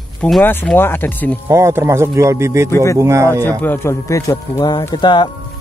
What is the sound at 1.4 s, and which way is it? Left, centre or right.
Speech, centre.